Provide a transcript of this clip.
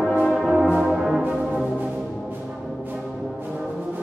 (no speech)